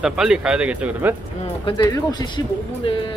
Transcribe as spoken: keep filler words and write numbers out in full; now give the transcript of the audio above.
일단 빨리 가야 되겠죠, 그러면? 어, 근데 일곱 시 십오 분에.